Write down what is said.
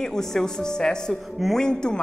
O seu sucesso muito